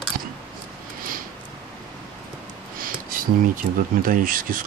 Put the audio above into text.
Снимите этот металлический